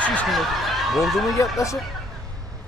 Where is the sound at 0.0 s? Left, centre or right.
Centre.